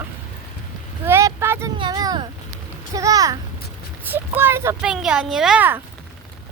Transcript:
왜 빠졌냐면 제가 치과에서 뺀 게 아니라.